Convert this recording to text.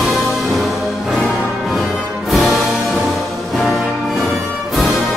(no speech)